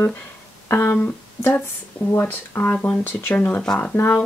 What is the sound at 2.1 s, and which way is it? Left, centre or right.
Speech, left.